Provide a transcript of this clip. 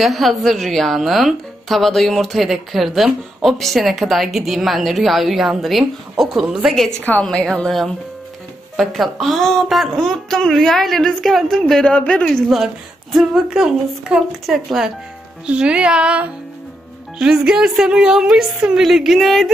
Hazır Rüya'nın. Tavada yumurtayı da kırdım. O pişene kadar gideyim ben de Rüya'yı uyandırayım. Okulumuza geç kalmayalım. Bakalım. Aa, ben unuttum. Rüya ile Rüzgar dün beraber uyudular. Dur bakalım nasıl kalkacaklar. Rüya. Rüzgar sen uyanmışsın bile. Günaydın.